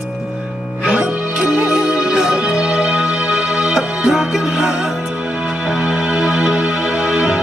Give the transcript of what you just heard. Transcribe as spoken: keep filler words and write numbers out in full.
How can you mend a broken heart?